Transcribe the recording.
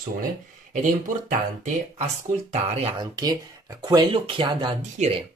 Ed è importante ascoltare anche quello che ha da dire.